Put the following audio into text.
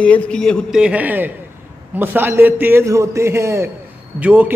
तेज़ किए होते हैं, मसाले तेज़ होते हैं जो कि।